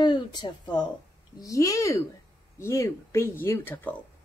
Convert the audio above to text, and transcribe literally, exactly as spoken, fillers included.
Beautiful. You, you, beautiful.